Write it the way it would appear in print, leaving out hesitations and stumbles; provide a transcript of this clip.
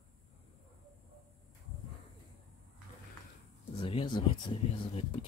Завязывать, завязывать.